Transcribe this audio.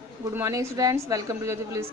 Good morning students, welcome to Jyoti Police.